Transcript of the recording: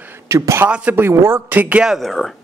to possibly work together.